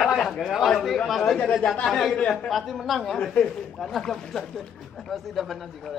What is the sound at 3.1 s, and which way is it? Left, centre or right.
Speech, centre.